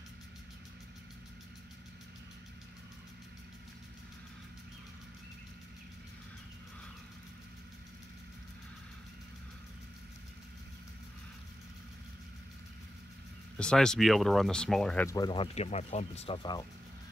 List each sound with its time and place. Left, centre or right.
13.6 s speech: centre
15.0 s speech: centre